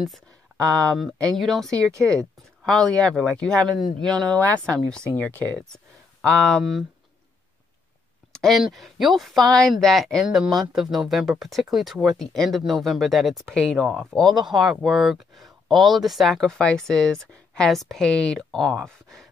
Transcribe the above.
And you don't see your kids hardly ever. Like you don't know the last time you've seen your kids. And you'll find that in the month of November, particularly toward the end of November, that it's paid off. All the hard work, all of the sacrifices has paid off.